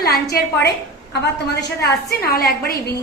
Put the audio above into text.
লাঞ্চের পরে আবার তোমাদের সাথে আসছি, নাহলে একবার ইভিনিং।